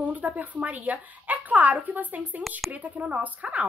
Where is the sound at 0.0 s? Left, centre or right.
Right.